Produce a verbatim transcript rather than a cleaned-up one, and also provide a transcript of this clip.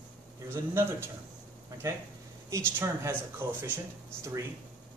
Here's another term, okay? Each term has a coefficient, three.